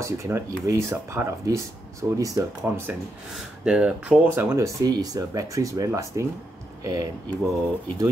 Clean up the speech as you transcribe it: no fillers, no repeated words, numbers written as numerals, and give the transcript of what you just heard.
You cannot erase a part of this. So this is the cons. And the pros I want to say is the battery is very lasting, and you don't.